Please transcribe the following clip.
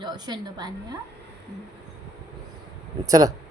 Sand पाणी हा. चला.